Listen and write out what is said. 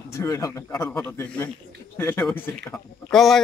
আপনার কাঁঠাল পাতা দেখবেন, এলে হইছে কাম। কলা।